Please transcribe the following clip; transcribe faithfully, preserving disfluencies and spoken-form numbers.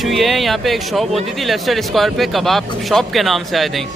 ये है, यहाँ पे एक शॉप होती थी लेस्टर स्क्वायर पे, कबाब शॉप के नाम से I think.